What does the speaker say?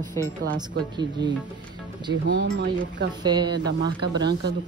Café clássico aqui de Roma e o café da marca branca do